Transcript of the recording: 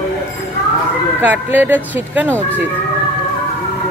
কাটলে এটা ছিটকানো উচিত।